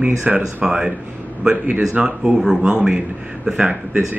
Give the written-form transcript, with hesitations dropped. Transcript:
Me satisfied, but it is not overwhelming the fact that this